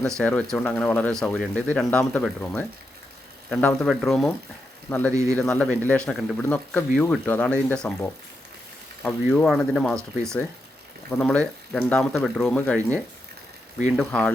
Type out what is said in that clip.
Stair വെച്ചുകൊണ്ട് അങ്ങനെ വളരെ സൗകര്യമുണ്ട്. ഇത് രണ്ടാമത്തെ ബെഡ്റൂം. രണ്ടാമത്തെ ബെഡ്റൂമും നല്ല രീതിയിൽ നല്ല വെന്റിലേഷനൊക്കെ ഉണ്ട്. ഇവിടുന്നൊക്കെ വ്യൂ കിട്ടും. അതാണ് ഇതിന്റെ സംഭവം. ആ വ്യൂ ആണ് ഇതിന്റെ മാസ്റ്റർ പീസ്. അപ്പോൾ നമ്മൾ രണ്ടാമത്തെ ബെഡ്റൂം കഴിഞ്ഞ് വീണ്ടും ഹാളിൽ.